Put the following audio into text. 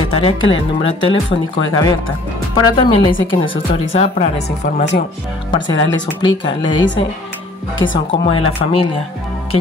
Secretaria que lee el número telefónico de Gaviota, pero también le dice que no es autorizada para dar esa información. Marcela le suplica, le dice que son como de la familia, que